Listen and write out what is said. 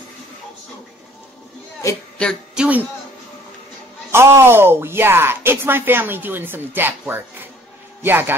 They're doing... Oh, yeah. It's my family doing some deck work. Yeah, guys.